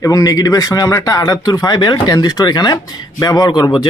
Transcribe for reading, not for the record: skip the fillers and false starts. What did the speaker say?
এবং নেগেটিভের সঙ্গে আমরা একটা 78 5L transistor এখানে ব্যবহার করব।